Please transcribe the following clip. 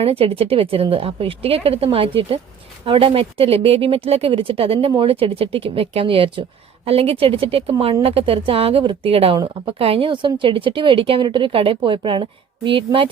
ചെടിച്ചട്ടി വെച്ചിരുന്നത്. അപ്പോൾ ഇഷ്ടികയൊക്കെ എടുത്ത് മാറ്റിയിട്ട് അവിടെ ബേബി മെറ്റലൊക്കെ വിരിച്ചിട്ട് അതിന്റെ മുകളിൽ ചെടിച്ചട്ടി വെക്കാമെന്ന് വിചാരിച്ചു. അല്ലെങ്കിൽ ചെടിച്ചട്ടിയൊക്കെ മണ്ണൊക്കെ തെറിച്ച് ആകെ വൃത്തികേടാവണം. അപ്പോൾ കഴിഞ്ഞ ദിവസം ചെടിച്ചട്ടി മേടിക്കാൻ വേണ്ടിയിട്ടൊരു കടയിൽ പോയപ്പോഴാണ് വീഡ് മാറ്റ്.